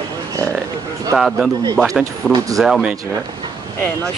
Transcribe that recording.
Que está dando bastante frutos realmente, né? Nós